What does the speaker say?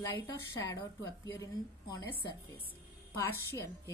Light or shadow to appear on a surface. Partial.